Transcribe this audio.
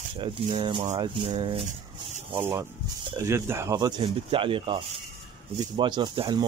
ايش عندنا ما عندنا؟ والله جد حفظتهن بالتعليقات، وقلت باكر افتح الموضوع.